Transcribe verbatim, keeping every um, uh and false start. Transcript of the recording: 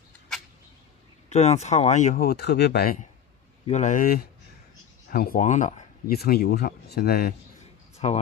这样擦完以后特别白，原来很黄的一层油上，现在擦完。